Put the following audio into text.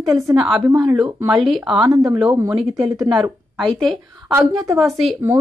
తెలిసిన అభిమానులు మళ్లీ ఆనందంలో మునిగి తేలుతున్నారు. అయితే అజ్ఞాతవాసి.